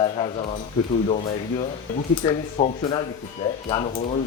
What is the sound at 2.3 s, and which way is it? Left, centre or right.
Speech, centre.